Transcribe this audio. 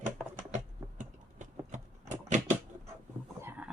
자,